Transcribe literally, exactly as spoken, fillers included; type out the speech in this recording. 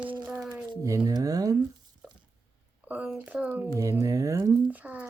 얘는 원숭이. 얘는. 사.